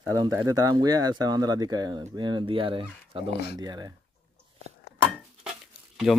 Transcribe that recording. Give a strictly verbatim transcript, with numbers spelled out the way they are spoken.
ᱥᱟᱫᱚᱢ ᱛᱮ ᱟᱡ ᱛᱟᱲᱟᱢ ᱟᱹᱜᱩᱭᱟ ᱟᱨ ᱥᱟᱢᱟᱱ ᱫᱚ ᱞᱟᱫᱮ ᱠᱟᱜᱼᱟ ᱫᱮᱭᱟ ᱨᱮ, ᱥᱟᱫᱚᱢ ᱫᱮᱭᱟ ᱨᱮ।